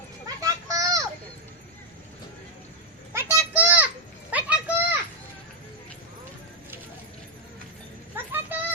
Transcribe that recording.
બટાકુ બટાકુ બટાકુ. બટાકુ.